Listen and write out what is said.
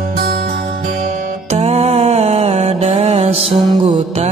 Tak ada, sungguh tak.